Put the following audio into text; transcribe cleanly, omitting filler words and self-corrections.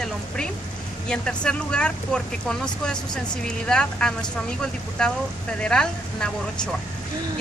Del OMPRIM. Y en tercer lugar, porque conozco de su sensibilidad a nuestro amigo el diputado federal Nabor Ochoa.